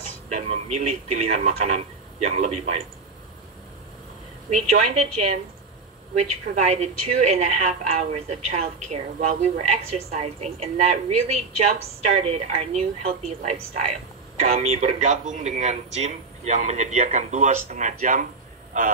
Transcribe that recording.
Dan memilih pilihan makanan yang lebih baik. We joined a gym which provided 2.5 hours of childcare while we were exercising, and that really jump started our new healthy lifestyle. Kami bergabung dengan gym yang menyediakan 2,5 jam.